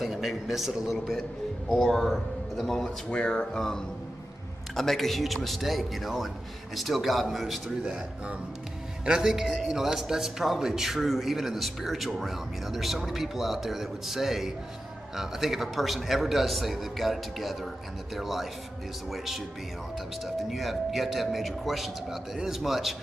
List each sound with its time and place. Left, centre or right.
0.0 s a man's voice: centre
3.1 s a man's voice: centre
7.8 s a man's voice: centre
20.3 s a man's voice: centre